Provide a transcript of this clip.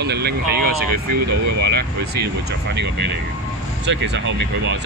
當你拎起嗰時佢 feel 到嘅話咧，佢先會着翻呢個俾你嘅。所以其實後面佢話。